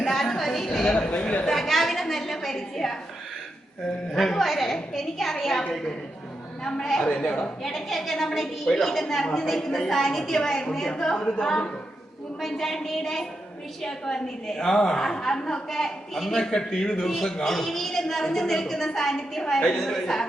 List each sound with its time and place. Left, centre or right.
0.0 s a sound: centre
0.9 s a man's voice: left
1.5 s a sound: centre
4.1 s a woman's voice: centre
6.7 s a woman's voice: centre
7.6 s a woman's voice: centre
12.4 s a woman's voice: centre